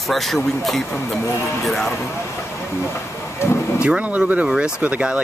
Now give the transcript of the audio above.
Fresher we can keep him, the more we can get out of him. Do you run a little bit of a risk with a guy like